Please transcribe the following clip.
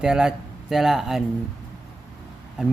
แต่ละอัน